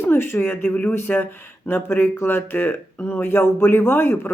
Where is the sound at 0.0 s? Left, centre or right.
Left.